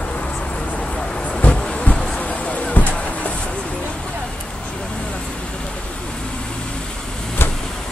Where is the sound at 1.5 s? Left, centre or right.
Centre.